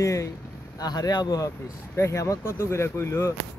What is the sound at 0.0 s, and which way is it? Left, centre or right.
Speech, left.